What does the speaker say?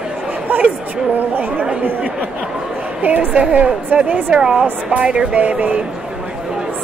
He's drooling. He was a hoot. So these are all Spider Baby.